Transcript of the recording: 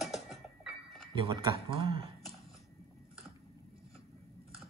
Nhiều vật cản quá.